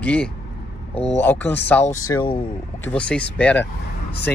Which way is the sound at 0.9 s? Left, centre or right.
Centre.